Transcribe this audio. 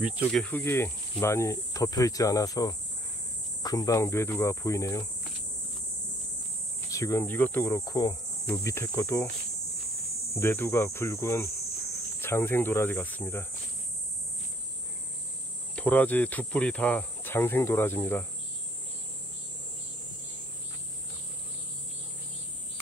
위쪽에 흙이 많이 덮여 있지 않아서 금방 뇌두가 보이네요. 지금 이것도 그렇고 요 밑에 것도 뇌두가 굵은 장생도라지 같습니다. 도라지 두 뿌리 다 장생도라지입니다.